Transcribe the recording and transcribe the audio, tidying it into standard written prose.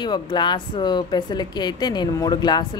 ఒక గ్లాసు పెసలకి అయితే నేను 3 గ్లాసులు.